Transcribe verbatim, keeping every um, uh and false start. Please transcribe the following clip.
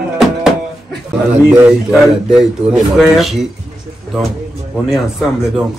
Ami digital, mon frère. Donc on est ensemble, donc.